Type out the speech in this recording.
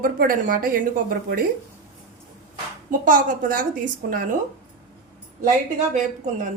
కొబ్బరి పొడి అనమాట, ఎండు కొబ్బరి పొడి 3/4 కప్పు దాకా తీసుకున్నాను. లైట్గా వేపుకుందాం.